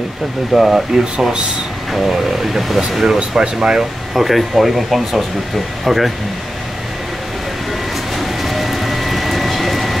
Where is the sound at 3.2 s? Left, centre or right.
Right.